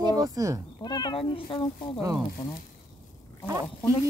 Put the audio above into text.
ボス。バラバラにしたの方がいいのかな。あ、骨。